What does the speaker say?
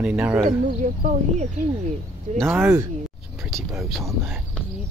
Narrow. You couldn't move your boat here, can you? Do they No. charge you? Some pretty boats, aren't there?